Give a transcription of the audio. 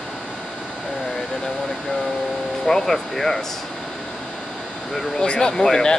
Alright, and I want to go... 12 FPS. Literally Well, it's not moving that